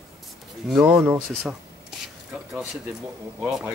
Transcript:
Non, non, c'est ça. Quand c'est des bois, voilà, par